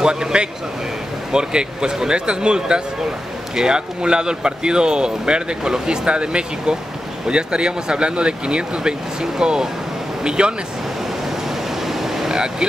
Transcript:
Coatepec, porque pues con estas multas que ha acumulado el Partido Verde Ecologista de México, pues ya estaríamos hablando de 525 millones. Aquí